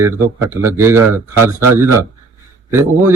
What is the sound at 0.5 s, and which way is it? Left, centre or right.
Speech, centre.